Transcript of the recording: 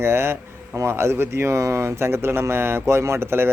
ஆமாம், அது பற்றியும் சங்கத்தில் நம்ம கோவை மாவட்ட தலைவர்.